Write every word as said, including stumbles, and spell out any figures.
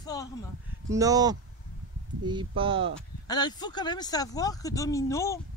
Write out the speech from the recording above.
Forme. Non, il est pas. Alors, il faut quand même savoir que Domino.